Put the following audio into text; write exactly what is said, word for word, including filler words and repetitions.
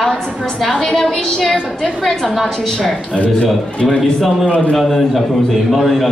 Balance of personality that we share, but difference, I'm not too sure. 아, 그래서 이번에 미스터 업로드라는 작품에서 임바른이라는.